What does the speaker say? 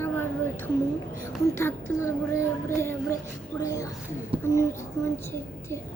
Var böyle tam onu taktılar buraya, buraya, buraya, buraya. Annem saçımı çekti.